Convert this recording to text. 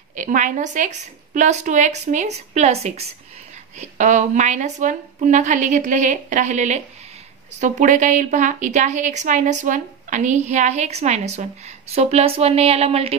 Minus x plus two x means plus x. Minus one पुन्हा खाली घेतले हे राहिलेले. सो पुढे काय येईल पहा. इथे आहे x minus one आणि हे आहे x minus one, so plus वनने याला मल्टी.